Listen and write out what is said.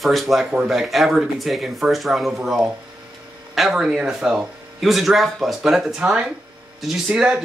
First black quarterback ever to be taken first round overall, ever in the NFL. He was a draft bust, but at the time, did you see that?